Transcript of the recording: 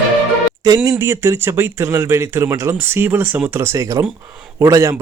தென்னிந்திய திருச்சபை திருநெல்வேலி திருமண்டலம் சீவல சமுத்திரசேகரம் உடையாம்புலி.